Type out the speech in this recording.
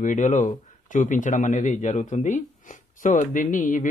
వీడియోలో చూపించడం అనేది జరుగుతుంది. సో దీన్ని ఈ